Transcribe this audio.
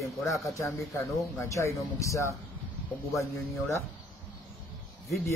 Nkole akatambi kano nga nkyalina omukisa ogubannyonnyola. Vidiyo.